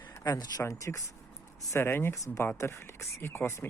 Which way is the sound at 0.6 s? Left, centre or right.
Left.